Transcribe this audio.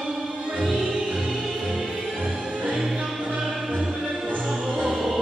Venir vengan perfume de tus amores.